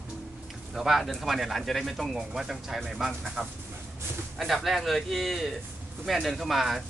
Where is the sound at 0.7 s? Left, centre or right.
Centre.